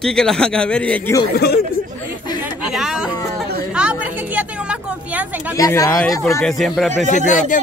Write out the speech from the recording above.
Aquí que la van a ver y equivocó. Ah, pero es que aquí ya tengo más confianza. En cambio, Sí, mira, porque siempre al principio.